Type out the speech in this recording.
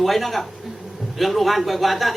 วยนะครับ เรื่องโรงงานกว่าๆถ้า